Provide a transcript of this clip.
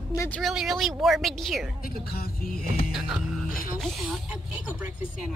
It's really, really warm in here. Take a coffee and How about a bagel breakfast sandwich?